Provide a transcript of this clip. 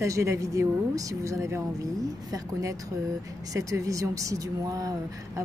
Partagez la vidéo si vous en avez envie, faire connaître cette vision psy du mois à